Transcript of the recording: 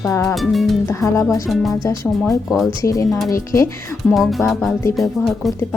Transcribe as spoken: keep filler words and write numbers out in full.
বা থালা বাসন মাজার সময় কল ছেড়ে না রেখে মগ বা বালতি ব্যবহার করতে।